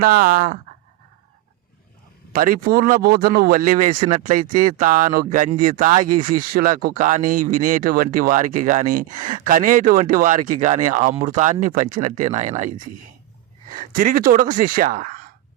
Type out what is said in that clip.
పరిపూర్ణ బోధను వల్లివేసినట్లయితే తాను గంజి తాగి శిష్యులకు కానీ వినేటువంటి వారికి కానీ కనేటువంటి వారికి కానీ అమృతాన్ని పంచినట్టే నాయన. ఇది తిరిగి చూడకు శిష్య.